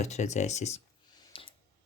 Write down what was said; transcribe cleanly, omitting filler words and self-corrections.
Götürəcəksiniz.